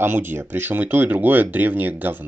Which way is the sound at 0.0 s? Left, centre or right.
Right.